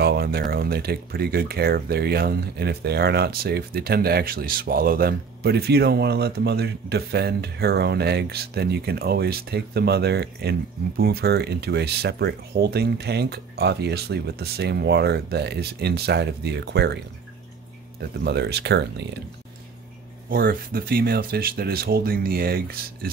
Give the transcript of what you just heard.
All on their own, they take pretty good care of their young, and if they are not safe, they tend to actually swallow them. But if you don't want to let the mother defend her own eggs, then you can always take the mother and move her into a separate holding tank, obviously with the same water that is inside of the aquarium that the mother is currently in. Or if the female fish that is holding the eggs is